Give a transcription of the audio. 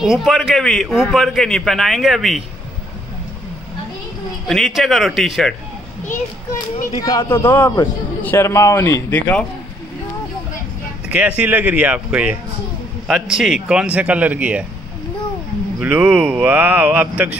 ऊपर के भी, ऊपर के नहीं पहनाएंगे अभी, नीचे करो टी शर्ट। दिखा तो दो, अब शर्माओ नहीं, दिखाओ कैसी लग रही है आपको ये? अच्छी। कौन से कलर की है? ब्लू। वाह, अब तक।